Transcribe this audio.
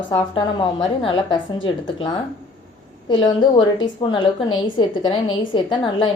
சாஃப்டான மாவு மாதிரி நல்லா பிசைஞ்சு எடுத்துக்கலாம். இதில் வந்து 1 டீஸ்பூன் அளவுக்கு நெய் சேர்த்துக்கிறேன். நெய் சேர்த்தா நல்லா